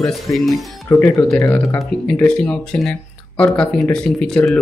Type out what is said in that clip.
पूरा स्क्रीन में रोटेट होते रहेगा। तो काफ़ी इंटरेस्टिंग ऑप्शन है और काफ़ी इंटरेस्टिंग फीचर।